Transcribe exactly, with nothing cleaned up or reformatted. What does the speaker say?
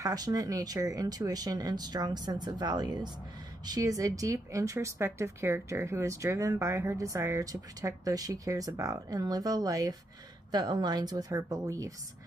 Passionate nature, intuition, and strong sense of values. She is a deep, introspective character who is driven by her desire to protect those she cares about and live a life that aligns with her beliefs.